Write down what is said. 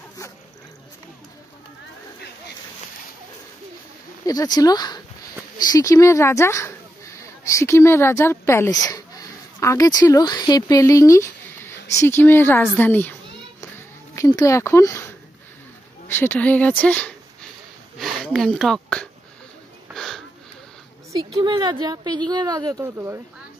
এটা ছিল সিকিমের রাজার প্যালেস। আগে ছিল এই পেলিংই সিকিমের রাজধানী, কিন্তু এখন সেটা হয়ে গেছে গ্যাংটক। সিকিমের রাজা পেলিংয়ের রাজা তো হতে পারে।